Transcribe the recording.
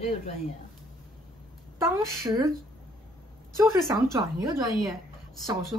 这个专业？当时就是想转一个专业，小时候。